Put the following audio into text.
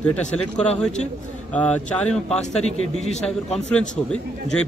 তো এটা সিলেক্ট করা হয়েছে। 4 এবং 5 তারিখে ডিজি সাহেবের কনফারেন্স হবে।